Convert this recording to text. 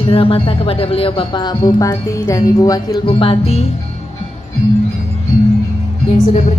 Mata kepada beliau Bapak Bupati dan Ibu Wakil Bupati yang sudah.